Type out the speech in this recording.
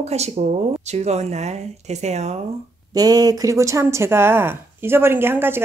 행복하시고 즐거운 날 되세요. 네, 그리고 참 제가 잊어버린 게 한 가지가.